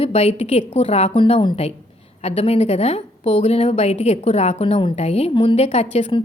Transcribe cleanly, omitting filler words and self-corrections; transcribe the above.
బయటికి ఎక్కువ రాకుండా ఉంటాయి. అర్థమైంది కదా? పోగులు అనేవి బయటికి ఎక్కువ రాకుండా ఉంటాయి. ముందే కట్ చేసుకుని.